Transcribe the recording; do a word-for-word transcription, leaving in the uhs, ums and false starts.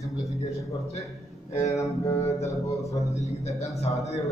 Simplification കുറച്ച് ഏഹ്, നമുക്ക് ചിലപ്പോൾ ശ്രദ്ധിച്ചില്ലെങ്കിൽ തെറ്റാൻ സാധ്യതയുള്ള.